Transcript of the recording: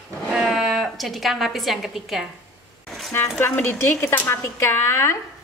Jadikan lapis yang ketiga. Nah, setelah mendidih kita matikan.